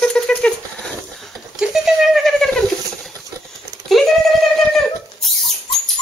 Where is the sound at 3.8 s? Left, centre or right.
Centre.